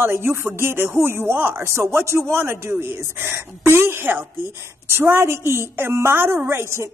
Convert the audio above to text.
And you forget who you are. So what you want to do is be healthy, try to eat in moderation.